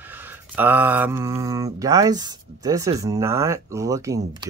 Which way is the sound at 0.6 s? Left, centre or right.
Centre.